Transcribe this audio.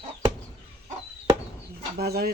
বাজারে।